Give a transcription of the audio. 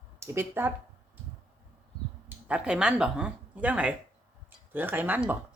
สิไปตัดไขมันบ่ ฮะ จั่งใด เหลือไขมันบ่